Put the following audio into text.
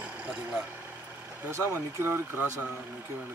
பார்த்தீங்களா? பேசாமல் நிற்கிற வரைக்கும் கிராஸாக நிற்க வேண்டியது.